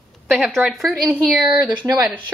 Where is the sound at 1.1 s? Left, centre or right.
Centre.